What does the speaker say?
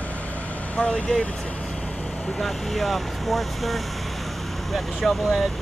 Harley Davidsons. We got the Sportster, we got the Shovelhead.